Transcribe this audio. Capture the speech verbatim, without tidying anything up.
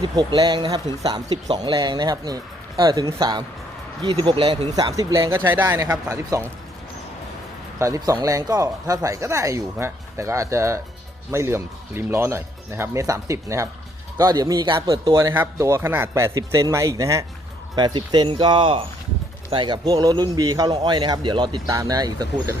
สิบหก แรงนะครับถึง สามสิบสอง แรงนะครับนี่เออถึง สาม ยี่สิบหก แรงถึง สามสิบ แรงก็ใช้ได้นะครับ สามสิบสอง สามสิบสอง แรงก็ถ้าใส่ก็ได้อยู่ฮะแต่ก็อาจจะไม่เหลื่อมริมล้อหน่อยนะครับเมตรสามสิบนะครับ ก็เดี๋ยวมีการเปิดตัวนะครับ ตัวขนาด แปดสิบ เซนมาอีกนะฮะ แปดสิบ เซนก็ ใส่กับพวกรถรุ่น B เข้าลงอ้อยนะครับ เดี๋ยวรอติดตามนะอีกสักครู่จะ